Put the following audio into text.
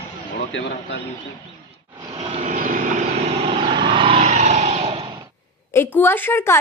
বড় ক্যামেরা হাতা। এই কুয়াশার।